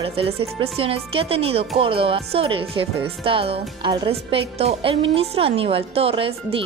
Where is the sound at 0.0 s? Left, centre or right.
Right.